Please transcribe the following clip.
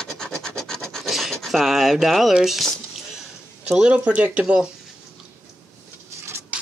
$5. It's a little predictable.